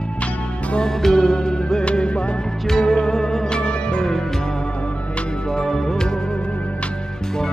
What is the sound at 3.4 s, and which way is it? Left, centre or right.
Music, left.